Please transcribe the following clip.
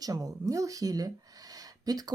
Чому? В Мілхілі під